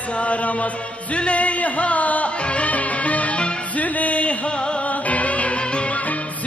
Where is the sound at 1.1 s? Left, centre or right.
Left.